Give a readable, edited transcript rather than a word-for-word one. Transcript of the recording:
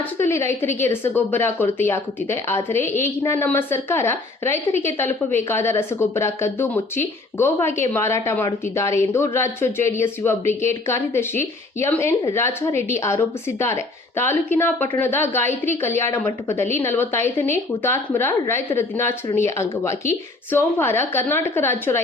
ರಾಜ್ಯದಲ್ಲಿ ರೈತರಿಗೆ ರಸಗೊಬ್ಬರ ಕೊರತೆಯಾಗುತ್ತಿದೆ. ಆದರೆ ಈಗಿನ ನಮ್ಮ ಸರ್ಕಾರ ರೈತರಿಗೆ ತಲುಪಬೇಕಾದ ರಸಗೊಬ್ಬರ ಕದ್ದು ಮುಚ್ಚಿ ಗೋವಾಗೆ ಮಾರಾಟ ಮಾಡುತ್ತಿದ್ದಾರೆ ಎಂದು ರಾಜ್ಯ ಜೆಡಿಎಸ್ ಯುವ ಬ್ರಿಗೇಡ್ ಕಾರ್ಯದರ್ಶಿ ಎಂಎನ್ ರಾಜಾರೆಡ್ಡಿ ಆರೋಪಿಸಿದ್ದಾರೆ. ತಾಲೂಕಿನ ಪಟ್ಟಣದ ಗಾಯತ್ರಿ ಕಲ್ಯಾಣ ಮಂಟಪದಲ್ಲಿ 45ನೇ ಹುತಾತ್ಮರ ರೈತರ ದಿನಾಚರಣೆಯ ಅಂಗವಾಗಿ ಸೋಮವಾರ ಕರ್ನಾಟಕ ರಾಜ್ಯ.